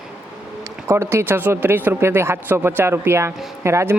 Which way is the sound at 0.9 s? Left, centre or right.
Right.